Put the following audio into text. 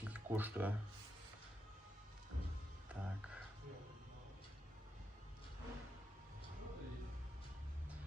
Скільки коштує. Так.